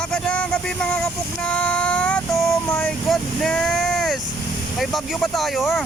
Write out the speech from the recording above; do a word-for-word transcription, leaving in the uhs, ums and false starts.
Magandang gabi mga kapuknat! Oh my goodness! May bagyo ba tayo? Ah?